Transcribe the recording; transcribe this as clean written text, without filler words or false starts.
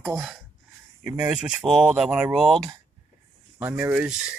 Your mirrors which fold. When I rolled, my mirrors.